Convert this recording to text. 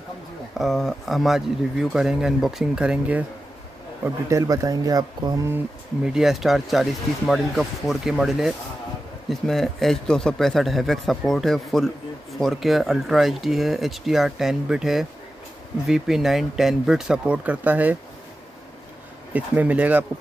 हम आज रिव्यू करेंगे, अनबॉक्सिंग करेंगे और डिटेल बताएंगे आपको। हम media star 4030 model का 4K model है, जिसमें H.265 हैवेक सपोर्ट है, full 4K ultra HD है, HDR 10 bit है, VP9 10 bit support करता है। इसमें मिलेगा आपको।